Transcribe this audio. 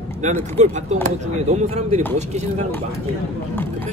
나는 그걸 봤던 것 중에 너무 사람들이 멋있게 신는 사람도 많고.